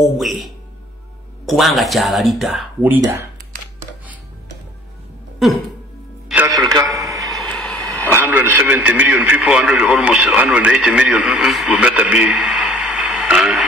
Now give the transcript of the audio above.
Bwe kubanga kyabalita wulira. Africa, 170 million people, 100, almost 180 million, we better be.